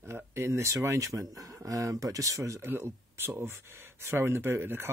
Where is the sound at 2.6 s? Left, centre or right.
Right.